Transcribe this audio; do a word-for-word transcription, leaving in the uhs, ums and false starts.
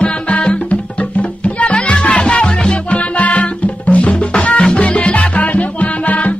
Kwamba. Yamana.